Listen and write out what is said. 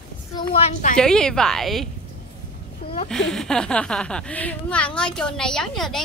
Xung quanh toàn Chữ gì vậy? Mà ngôi chùa này giống như đang.